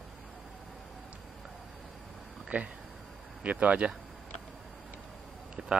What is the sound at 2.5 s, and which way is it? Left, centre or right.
Speech, right.